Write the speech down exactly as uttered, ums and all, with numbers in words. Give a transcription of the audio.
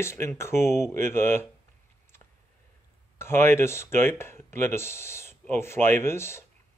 Crisp and cool with a kaleidoscope blend of, of flavors.